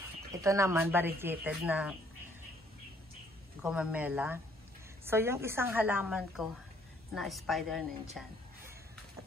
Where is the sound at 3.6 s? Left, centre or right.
Centre.